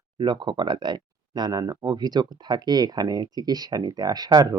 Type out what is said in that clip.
লক্ষ্য করা যায়। নানান অভিযোগ থাকে এখানে চিকিৎসা নিতে আসা।